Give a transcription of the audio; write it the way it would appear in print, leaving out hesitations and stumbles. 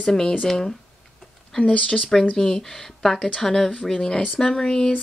It's amazing. And this just brings me back a ton of really nice memories.